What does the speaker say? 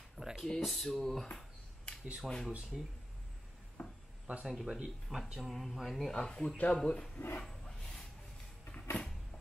Alright. Okay, so this one goes here. Pasang je balik macam mana aku cabut.